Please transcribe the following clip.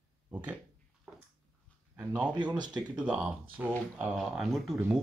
Okay, and now we're going to stick it to the arm. So I'm going to remove